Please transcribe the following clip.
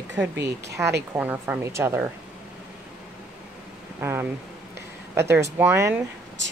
Could be catty corner from each other. But there's 1,